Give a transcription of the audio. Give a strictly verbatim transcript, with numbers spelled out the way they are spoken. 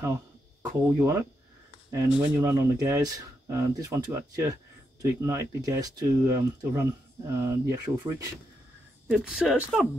How cold you want it, and when you run on the gas, uh, this one to adjust to ignite the gas to um, to run uh, the actual fridge. It's, uh, it's not.